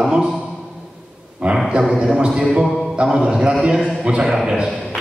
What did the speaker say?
Bueno. Que aunque tenemos tiempo, damos las gracias. Muchas gracias.